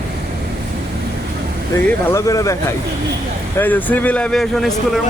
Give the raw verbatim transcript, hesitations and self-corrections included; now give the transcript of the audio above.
দেখি ভালো করে দেখাই। এই যে সিভিল এভিয়েশন স্কুলের।